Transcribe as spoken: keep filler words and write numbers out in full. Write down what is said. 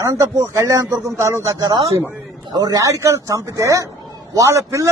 అనంతపూర్ కళ్యాణదుర్గం తాలూకు దగ్గర రాడికల్ చంపితే వాళ్ళ పిల్లలు.